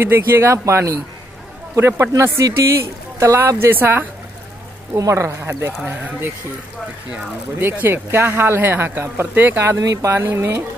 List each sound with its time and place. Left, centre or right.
0.0 s speech: right
4.9 s speech: right
5.4 s speech: right
7.1 s speech: right